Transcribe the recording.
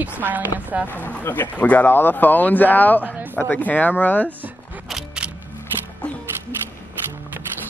Keep smiling and stuff. Okay. We got all the phones out, got the cameras.